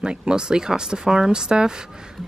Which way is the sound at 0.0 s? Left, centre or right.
Right.